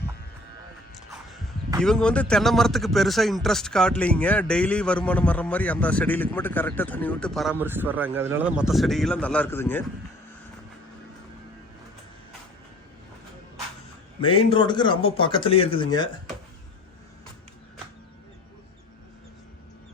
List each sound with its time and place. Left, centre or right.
1.8 s speech: centre
14.2 s speech: centre